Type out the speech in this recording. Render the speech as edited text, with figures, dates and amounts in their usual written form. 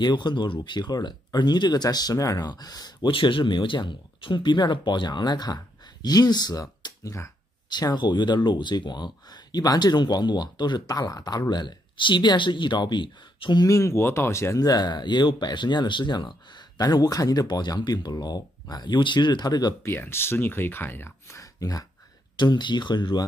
也有很多入皮盒的，而你这个在市面上，我确实没有见过。从币面的包浆来看，银色，你看前后有点漏水光，一般这种光度啊，都是打蜡打出来的。即便是一招币，从民国到现在也有百十年的时间了，但是我看你这包浆并不老啊，尤其是它这个边齿，你可以看一下，你看整体很软。